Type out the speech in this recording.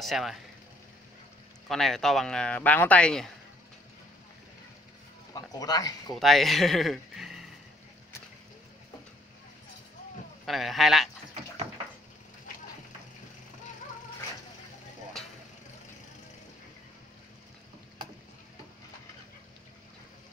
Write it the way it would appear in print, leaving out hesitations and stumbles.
Xem này. Con này phải to bằng ba ngón tay nhỉ. Bằng cổ tay. Cổ tay. Con này là 2 lạng.